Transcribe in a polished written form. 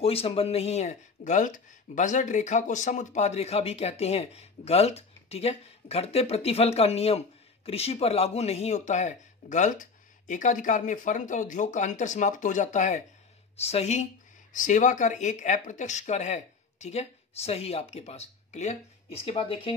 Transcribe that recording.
कोई संबंध नहीं है, गलत। बजट रेखा को समुत्पाद रेखा भी कहते हैं, गलत। ठीक है, घटते प्रतिफल का नियम कृषि पर लागू नहीं होता है, गलत। एकाधिकार में फर्म तथा उद्योग का अंतर समाप्त हो जाता है, सही। सेवा कर एक अप्रत्यक्ष कर है, ठीक है, सही आपके पास, क्लियर। इसके बाद देखेंगे।